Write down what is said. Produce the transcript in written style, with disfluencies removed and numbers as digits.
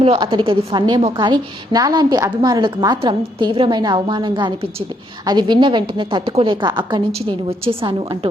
అతడికి అది ఫన్నేమో కానీ నాలాంటి అభిమానులకు మాత్రం తీవ్రమైన అవమానంగా అనిపించింది. అది విన్న వెంటనే తట్టుకోలేక అక్కడి నుంచి నేను వచ్చేశాను అంటూ.